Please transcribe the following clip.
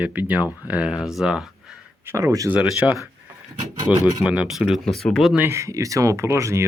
Я підняв за шарову чи за рычаг. Козлик в мене абсолютно свободний. І в цьому положенні.